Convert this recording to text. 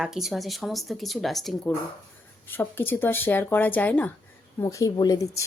কিছু আছে সমস্ত কিছু ডাস্টিং করব। সব কিছু তো আর শেয়ার করা যায় না, মুখেই বলে দিচ্ছি।